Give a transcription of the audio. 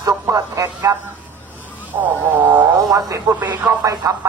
ซุปเปอร์เทนครับ โอ้โหวสินบุญมีก็ไม่ธรรม